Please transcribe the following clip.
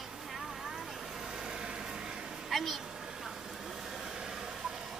I mean, no.